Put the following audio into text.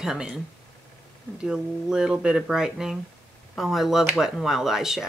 Come in, do a little bit of brightening. Oh, I love Wet n Wild eyeshadow.